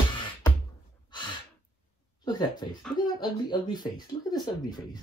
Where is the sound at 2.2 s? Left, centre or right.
Centre.